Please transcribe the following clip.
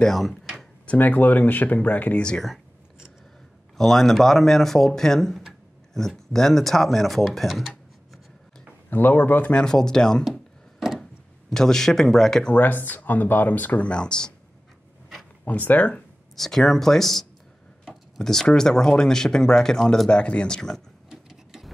Down to make loading the shipping bracket easier. Align the bottom manifold pin and then the top manifold pin, and lower both manifolds down until the shipping bracket rests on the bottom screw mounts. Once there, secure in place with the screws that were holding the shipping bracket onto the back of the instrument.